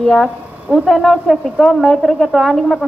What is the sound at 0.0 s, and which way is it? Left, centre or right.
A woman's voice, centre.